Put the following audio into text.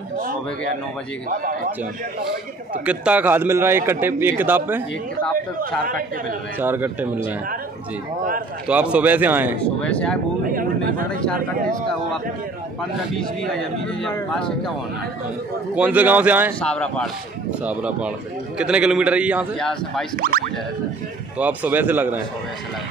सुबह के 9 बजे के। अच्छा, तो कितना खाद मिल रहा है एक कट्टे, एक किताब पे? एक किताब पे 4 कट्टे मिल रहे हैं। 4 कट्टे मिल रहे हैं जी। तो आप सुबह से आए हैं? सुबह से आए, वो भी पूरी नहीं पड़ रही 4 कट्टे इसका। वो आप 15-20 बीघा जमीन है, जब पास से क्या होना है। कौन से गांव से आए? साबरा पहाड़ से। साबरा पहाड़ से। कितने किलोमीटर है यहाँ से? यहाँ से 22 किलोमीटर है। तो आप सुबह से लग रहे हैं? सुबह से लग।